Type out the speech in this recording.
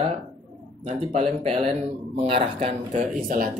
Nanti paling PLN mengarahkan ke instalasi.